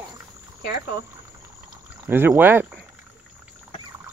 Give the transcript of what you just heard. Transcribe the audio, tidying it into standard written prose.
Careful. Is it wet?